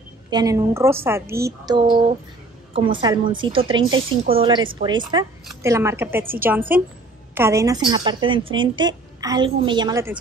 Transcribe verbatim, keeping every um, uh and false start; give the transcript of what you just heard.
Vean, en un rosadito, como salmoncito, treinta y cinco dólares por esta, de la marca Betsey Johnson. Cadenas en la parte de enfrente. Algo me llama la atención.